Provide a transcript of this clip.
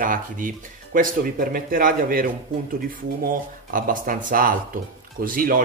Arachidi. Questo vi permetterà di avere un punto di fumo abbastanza alto, così l'olio